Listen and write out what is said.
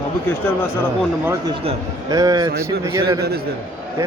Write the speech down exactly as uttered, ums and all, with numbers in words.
Bu köşkler mesela on numara köşkler. Sahibi Evet, şimdi gelelim. Hüseyin Denizli.